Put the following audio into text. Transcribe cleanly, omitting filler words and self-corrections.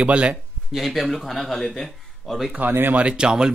Table है, यहीं पे हम लोग खाना खा लेते हैं। और भाई खाने में हमारे चावल।